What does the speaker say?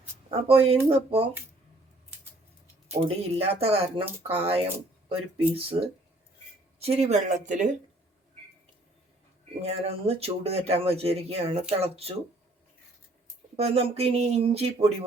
അപ്പോൾ ഇന്നിപ്പോൾ പൊടിയില്ലാത്ത കാരണം കായം ഒരു പീസ് ഇച്ചിരി വെള്ളത്തിൽ ഞാനൊന്ന് ചൂട് കയറ്റാൻ വെച്ചിരിക്കുകയാണ്. തിളച്ചു. അപ്പോൾ നമുക്കിനി ഇഞ്ചി പൊടി.